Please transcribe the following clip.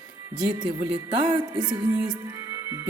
Діти вилітають із гнізд.